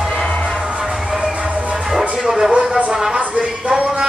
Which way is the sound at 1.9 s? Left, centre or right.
Centre.